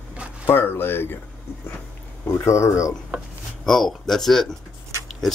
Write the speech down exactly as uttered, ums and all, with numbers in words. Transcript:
Fire leg. We'll try her out. Oh, that's it. It's